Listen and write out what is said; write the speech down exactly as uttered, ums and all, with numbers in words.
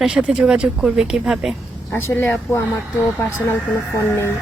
আপনার সাথে যোগাযোগ করবে কিভাবে? আসলে আপু, আমার তো পার্সোনাল কোনো ফোন নেই।